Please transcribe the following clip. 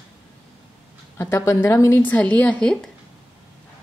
आता 15 मिनिट झाली आहेत.